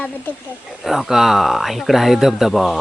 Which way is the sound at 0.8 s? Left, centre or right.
Centre.